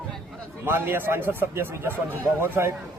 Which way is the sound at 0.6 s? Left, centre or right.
Right.